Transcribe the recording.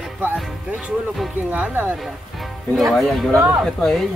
Pasa? Qué chulo con quien anda, ¿verdad? Pero vaya, yo la respeto a ella.